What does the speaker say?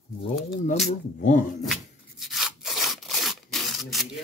Roll number 1.